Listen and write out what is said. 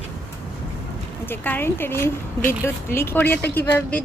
যে কারেন্টেরই বিদ্যুৎ লিক কোরিয়াতে কীভাবে।